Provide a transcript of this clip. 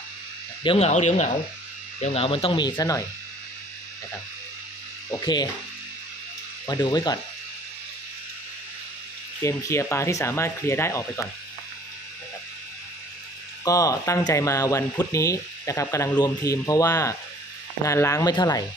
เดี๋ยวเหงาเดี๋ยวเหงาเดี๋ยวเหงามันต้องมีซะหน่อย นะครับ โอเค มาดูไว้ก่อน เตรียมเคลียร์ปลาที่สามารถเคลียร์ได้ออกไปก่อน นะครับ ก็ตั้งใจมาวันพุธนี้นะครับกำลังรวมทีมเพราะว่า งานล้างไม่เท่าไหร่